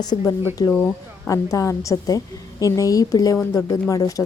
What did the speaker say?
ಬಂದ್ಬಿಟ್ಲು ಅಂತ ಅನಿಸುತ್ತೆ. ಇನ್ನು ಈ ಪಿಳ್ಳೆ ಒಂದು ದೊಡ್ಡದು ಮಾಡೋಷ್ಟೊತ್ತಿಗೆ.